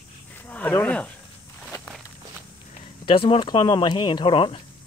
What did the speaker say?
I don't know. It doesn't want to climb on my hand. Hold on.